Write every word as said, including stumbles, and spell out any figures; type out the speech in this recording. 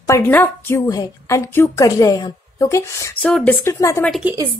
पढ़ना क्यों है एंड क्यों कर रहे हैं हम। Okay, so discrete mathematics is.